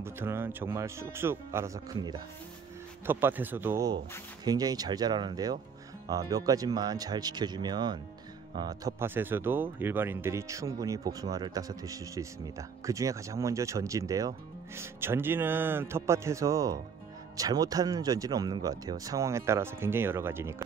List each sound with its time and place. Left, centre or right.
0.0 s speech: centre